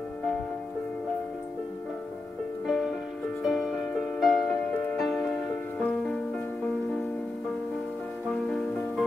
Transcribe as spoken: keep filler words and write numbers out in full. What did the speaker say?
(no speech)